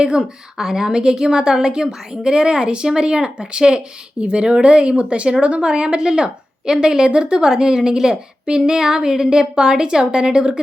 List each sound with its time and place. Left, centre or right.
0.0 s a woman's voice: centre